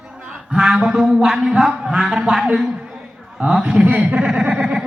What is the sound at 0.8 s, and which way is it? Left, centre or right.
Speech, centre.